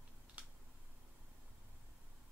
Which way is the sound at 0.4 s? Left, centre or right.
Centre.